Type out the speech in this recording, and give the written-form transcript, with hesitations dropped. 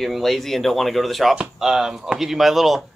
I'm lazy and don't want to go to the shop. I'll give you my little